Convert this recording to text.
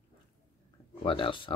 What else?